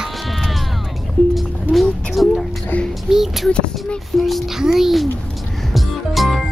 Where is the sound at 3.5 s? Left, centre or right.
Left.